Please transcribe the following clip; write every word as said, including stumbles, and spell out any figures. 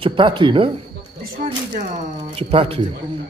Chapati, no? This one is uh, Chapati.